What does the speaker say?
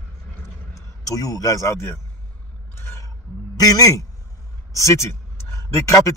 To you guys out there, Benin City, the capital.